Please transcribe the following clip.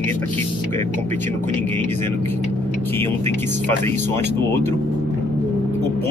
Ninguém está aqui competindo com ninguém, dizendo que um tem que fazer isso antes do outro. O